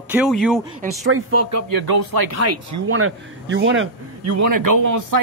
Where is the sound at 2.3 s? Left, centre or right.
Right.